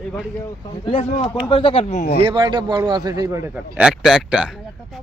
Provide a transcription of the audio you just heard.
কোন পাশটা কাটবো? যে বাড়িটা বড় আছে সেই বাড়িটা কাট। একটা একটা।